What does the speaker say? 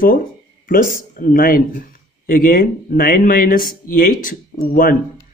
4 plus 9. Again 9 minus 8, 1.